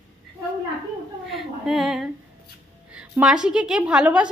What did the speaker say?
হ্যাঁ, মাসিকে কে ভালোবাসে?